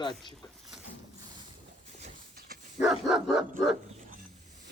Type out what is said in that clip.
Датчик.